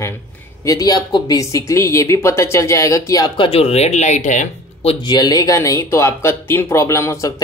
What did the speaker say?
यदि आपको बेसिकली ये भी पता चल जाएगा कि आपका जो रेड लाइट है वो जलेगा नहीं, तो आपका तीन प्रॉब्लम हो सकता है।